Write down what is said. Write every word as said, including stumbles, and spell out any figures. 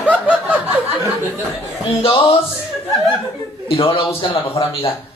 Dos. Y luego lo buscan a la mejor amiga.